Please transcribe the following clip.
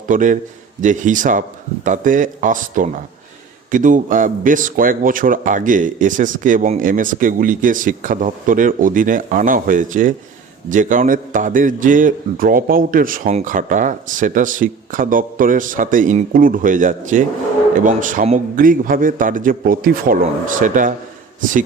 দপ্তরের যে হিসাব তাতে আসতো না। কিন্তু বেশ কয়েক বছর আগে এসএসকে এবং এমএসকেগুলিকে শিক্ষা দপ্তরের অধীনে আনা হয়েছে, যে কারণে তাদের যে ড্রপ আউটের সংখ্যাটা সেটা শিক্ষা দপ্তরের সাথে ইনক্লুড হয়ে যাচ্ছে এবং সামগ্রিকভাবে তার যে প্রতিফলন সেটা।